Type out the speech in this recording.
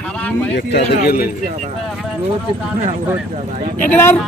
एकटा तऽ गेलै। एकरा।